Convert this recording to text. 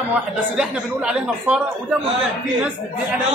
واحد، بس ده إحنا بنقول عليه نفاره وده مرجان. في ناس بتبيع على.